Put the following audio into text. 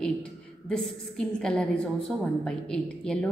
8. This skin color is also 1 by 8. Yellow.